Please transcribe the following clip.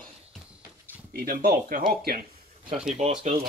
I den bakre haken så att ni bara skruvar.